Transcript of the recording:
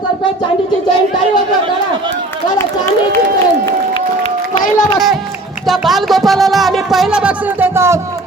तर्फे चांदीची चैन. टाळी वाजवा, टाळ्या, टाळ्या, चांदीची चैन. पहिला बक्षीस त्या बालगोपालाला आम्ही पहिला बक्षीस देत आहोत.